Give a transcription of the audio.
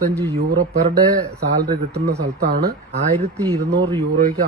Euro per day salary കിട്ടുന്ന സ്ഥലത്താണ് 1200 യൂറോയ്ക്ക്.